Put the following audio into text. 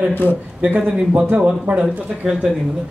ಡೈರೆಕ್ಟ್ರು, ಯಾಕಂದರೆ ನೀನು ಮೊದಲೇ ವರ್ಕ್ ಮಾಡಿ ಅದಕ್ಕೋಸ್ಕರ ಕೇಳ್ತಾ ಇದ್ದೀನಿ.